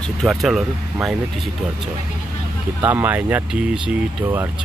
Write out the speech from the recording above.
Sidoarjo lur, mainnya di Sidoarjo. Kita mainnya di Sidoarjo.